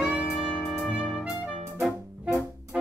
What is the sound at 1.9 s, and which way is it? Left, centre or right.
Music, centre.